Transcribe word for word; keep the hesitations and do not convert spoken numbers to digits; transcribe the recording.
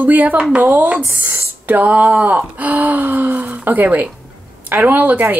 We have a mold. Stop. Okay, wait. I don't want to look at it.